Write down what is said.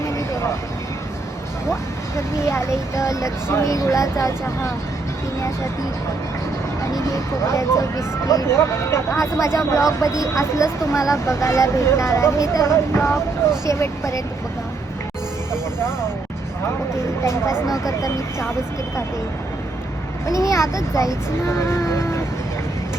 तर हे आले इथं लक्ष्मी गुळाचा चहा पिण्यासाठी आणि हे खोबऱ्याचं बिस्किट. आज माझ्या ब्लॉगमध्ये असलंच तुम्हाला बघायला भेटणार आहे, तर ब्लॉग शेवटपर्यंत बघा. ओके, टाइमपास न करता मी चहा बिस्किट खाते. पण हे आता जायचं ना.